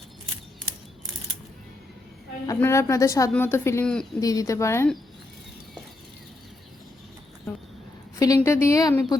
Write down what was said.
আপনারা আপনাদের স্বাদ মতো ফিলিং দিয়ে দিতে পারেন। ফিলিংটা দিয়ে আমি।